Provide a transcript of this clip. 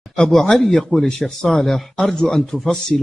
أبو علي يقول الشيخ صالح: أرجو أن تفصلوا.